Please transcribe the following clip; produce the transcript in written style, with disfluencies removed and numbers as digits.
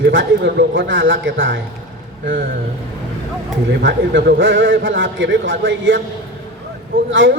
ริพัฒน์อึ้งดำรงเขาน่ารักแกตาย เออ ศิริพัฒน์อึ้งดำรงเฮ้ยพระรามเก็บไว้ก่อนไว้เอียง เอา